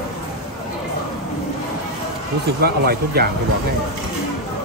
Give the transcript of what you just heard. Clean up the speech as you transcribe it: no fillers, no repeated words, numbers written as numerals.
รู้สึกว่าอร่อยทุกอย่างจะบอกให้